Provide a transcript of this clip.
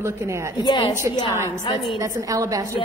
Looking at. It's ancient times. That's an alabaster.